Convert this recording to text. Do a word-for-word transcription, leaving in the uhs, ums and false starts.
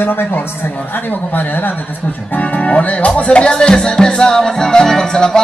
De lo mejor, sí señor. Ánimo, compadre, adelante, te escucho. Ole, vamos a enviarles en esa bonita tarde para que se la pasen.